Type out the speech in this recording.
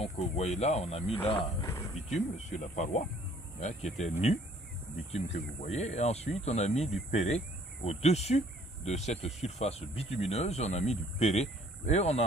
Donc vous voyez là, on a mis là un bitume sur la paroi, hein, qui était nue, bitume que vous voyez, et ensuite on a mis du perré au-dessus de cette surface bitumineuse, on a mis du perré et on a